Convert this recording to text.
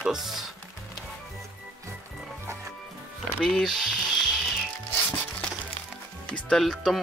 A ver. Aquí está el tomo.